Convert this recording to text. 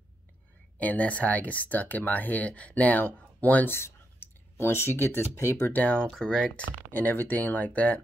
And that's how I get stuck in my head. Now, once you get this paper down correct and everything like that,